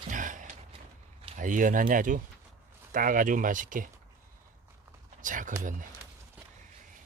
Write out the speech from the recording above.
아이언하니 아주 딱 아주 맛있게 잘 커졌네.